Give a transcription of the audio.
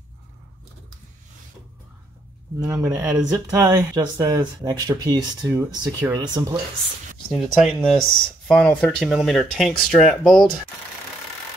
And then I'm going to add a zip tie just as an extra piece to secure this in place. Just need to tighten this final 13 millimeter tank strap bolt.